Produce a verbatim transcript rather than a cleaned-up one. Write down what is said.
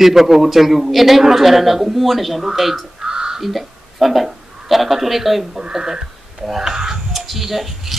Ipapa utange. Endai munogara nako muone zvandokaita. Endai, fambai. Kana katoreka mukagara. Chii chacho?